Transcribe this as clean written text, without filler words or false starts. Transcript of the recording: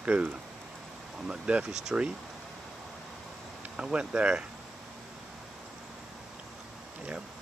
School on McDuffie Street. I went there. Yep.